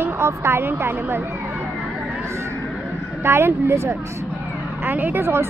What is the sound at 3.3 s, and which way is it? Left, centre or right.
A woman's voice, right.